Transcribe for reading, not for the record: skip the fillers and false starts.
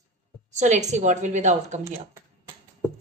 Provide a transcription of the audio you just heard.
So let's see what will be the outcome here.